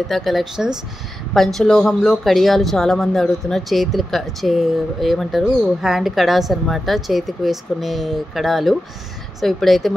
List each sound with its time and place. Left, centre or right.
0.1 s speech: centre